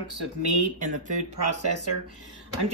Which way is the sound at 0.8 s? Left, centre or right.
Right.